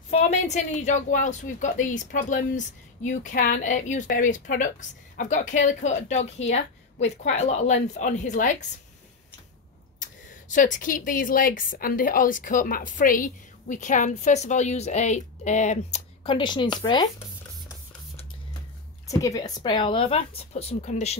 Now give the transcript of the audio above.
For maintaining your dog whilst we've got these problems, you can use various products. I've got a curly coated dog here with quite a lot of length on his legs. So to keep these legs and all his coat mat free, we can first of all use a conditioning spray to give it a spray all over, to put some conditioning.